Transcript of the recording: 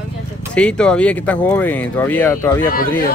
Sí, todavía que está joven, todavía podría.